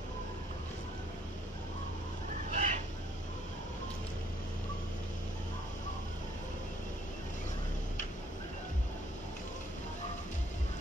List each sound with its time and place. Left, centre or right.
2.5 s chicken: right